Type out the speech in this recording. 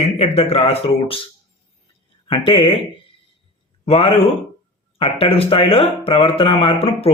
At the grass roots. అంటే వారు అట్టడుగు స్థాయిలో ప్రవర్తనా మార్పును.